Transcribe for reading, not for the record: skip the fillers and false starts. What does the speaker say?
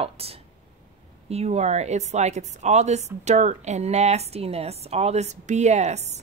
It's like it's all this dirt and nastiness, all this BS.